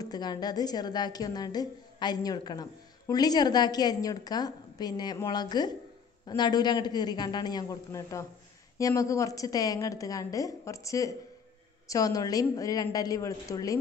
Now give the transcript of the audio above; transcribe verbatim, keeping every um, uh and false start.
എടുത്തുകാണ്ട് അത് ചെറുതാക്കി ഒന്നാണ്ട് അരിഞ്ഞു കൊടുക്കണം. ഉള്ളി ചെറുതാക്കി അരിഞ്ഞു കൊടുക്കുക. പിന്നെ മുളക് നടുവിലങ്ങോട്ട് കീറിക്കാണ്ടാണ് ഞാൻ കൊടുക്കുന്നത് കേട്ടോ. ഇനി നമുക്ക് കുറച്ച് തേങ്ങ എടുത്തുകാണ്ട് കുറച്ച് ചുവന്നുള്ളിയും ഒരു രണ്ടല്ലി വെളുത്തുള്ളിയും.